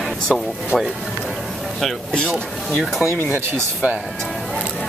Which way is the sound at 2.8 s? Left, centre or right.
Centre.